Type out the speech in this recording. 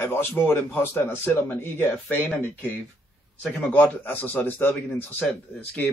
Jeg vil også våge den påstand, at selvom man ikke er fan af Nick Cave, så kan man godt, altså så er det stadigvæk en interessant skæbne.